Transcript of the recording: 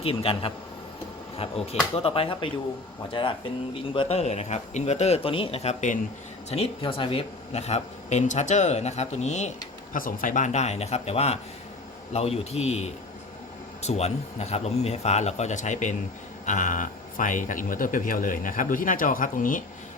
เหมือนกันครับ ครับโอเค ตัวต่อไปครับไปดูหัวจ่ายหลักเป็นอินเวอร์เตอร์นะครับอินเวอร์เตอร์ตัวนี้นะครับเป็นชนิด pure sine wave นะครับเป็น charger นะครับตัวนี้ผสมไฟบ้านได้นะครับ แต่ว่า เราอยู่ที่ สวนนะครับเราไม่มีไฟฟ้าเราก็จะใช้เป็น ไฟจากอินเวอร์เตอร์ pure ๆเลยนะครับ ดูที่หน้าจอครับตรงนี้